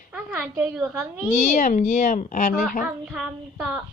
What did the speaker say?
อาหารจะอยู่ครับนี่ เยี่ยมเยี่ยมอ่านเลยครับ อำทำต่อ